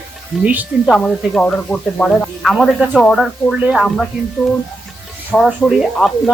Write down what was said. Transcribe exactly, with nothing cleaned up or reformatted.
নিশ্চিন্তে আমাদের থেকে অর্ডার করতে পারেন। আমাদের কাছে অর্ডার করলে আমরা কিন্তু সরাসরি আপনার।